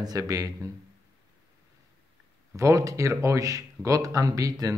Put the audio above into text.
Beten? Wollt ihr euch Gott anbieten?